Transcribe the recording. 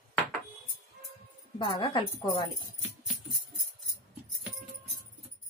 బాగా కలుపుకోవాలి.